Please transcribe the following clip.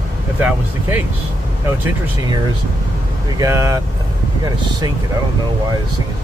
if that was the case. Now, what's interesting here is you got to sync it. I don't know why this thing is